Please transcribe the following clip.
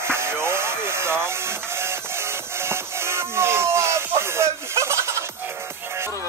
Jo, je tam.